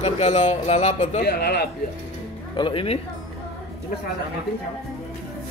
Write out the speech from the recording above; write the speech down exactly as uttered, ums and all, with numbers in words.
Kan kalau lalapan tuh? Iya, lalap ya. Kalau ini? Cuma salah penting sama.